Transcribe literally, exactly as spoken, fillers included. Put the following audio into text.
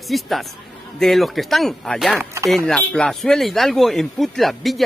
Taxistas de los que están allá en la Plazuela Hidalgo en Putla, Villa.